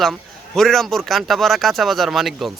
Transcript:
হরিরামপুর কান্টাপাড়া কাঁচা বাজার, মানিকগঞ্জ।